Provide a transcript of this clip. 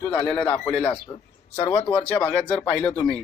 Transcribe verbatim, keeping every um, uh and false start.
झालेला दाखवलेलं असतं. सर्वात वरच्या भागात जर पाहिलं तुम्ही.